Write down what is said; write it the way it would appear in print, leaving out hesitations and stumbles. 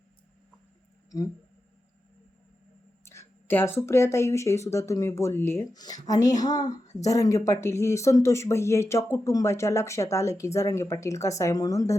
त्या सुप्रियाताईविषयी सुद्धा तुम्ही बोलले. आणि हां, जरांगे पाटील ही संतोष भैयाच्या कुटुंबाच्या लक्षात आलं की जरांगे पाटील कसा आहे म्हणून.